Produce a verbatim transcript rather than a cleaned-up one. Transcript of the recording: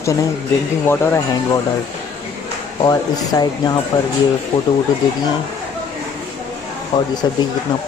है drinking water और hand water. और इस साइड यहाँ पर ये फोटो वोटो दे दिए हैं। और ये सब देखिए कितना।